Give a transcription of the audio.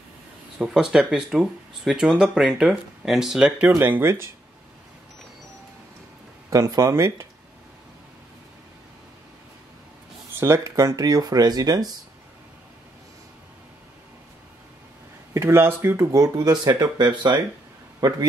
So first step is to switch on the printer and select your language. Confirm it. Select country of residence. It will ask you to go to the setup website, but we